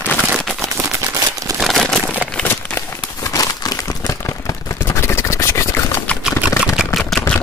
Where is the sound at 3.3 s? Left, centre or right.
Left.